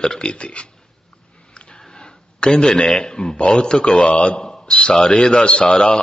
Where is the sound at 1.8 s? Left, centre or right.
Left.